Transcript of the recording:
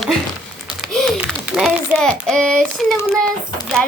Neyse, şimdi bunları sizlerle